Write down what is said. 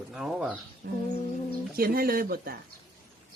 เอาว่ะ เขียนให้เลยบ่ตา